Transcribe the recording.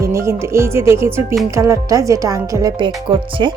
কিন্তু এই যে দেখেছো পিঙ্ক কালারটা যেটা আঙ্কেলে প্যাক করছে।